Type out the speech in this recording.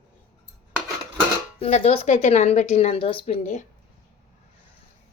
ఇంకా దోసకైతే నానబెట్టినాను దోసపిండి.